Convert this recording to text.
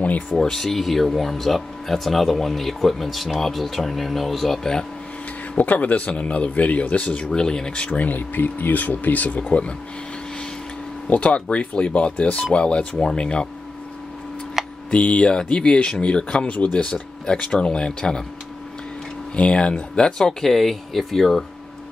24C here warms up. That's another one the equipment snobs will turn their nose up at. We'll cover this in another video. This is really an extremely useful piece of equipment. We'll talk briefly about this while that's warming up. The deviation meter comes with this external antenna, and that's okay if you're